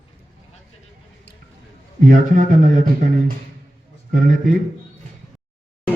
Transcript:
याचना त्यांना या ठिकाणी करण्यात येईल.